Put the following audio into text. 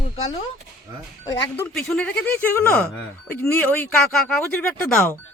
কালো ওই একদম পেছনে রেখে দিয়েছো এগুলো, ওই নিয়ে ওই কাগজের ব্যাগটা দাও।